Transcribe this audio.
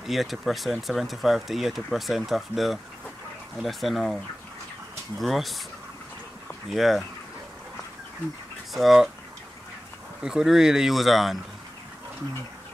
80%, 75 to 80% of the, I say now, gross. Yeah. So we could really use a hand.